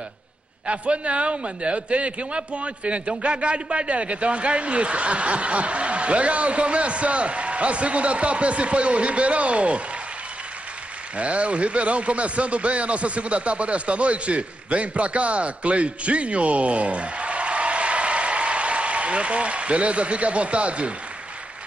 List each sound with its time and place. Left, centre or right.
0.7 s a man's voice: right
11.1 s speech: right